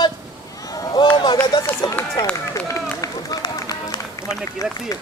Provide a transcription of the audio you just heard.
Oh my God, that's a second time. Come on, Nicky, let's see it.